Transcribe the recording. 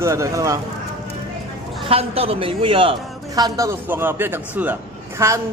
对，看到吗？看到的美味啊，看到的爽啊，不要讲吃啊，看。